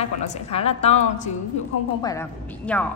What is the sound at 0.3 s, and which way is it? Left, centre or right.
A woman's voice, centre.